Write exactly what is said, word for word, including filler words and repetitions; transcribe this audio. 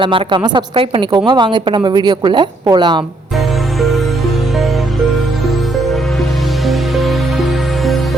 மறக்காமல் சப்ஸ்கிரைப் பண்ணிக்கோங்க. வாங்க இப்போ நம்ம வீடியோக்குள்ளே போகலாம்.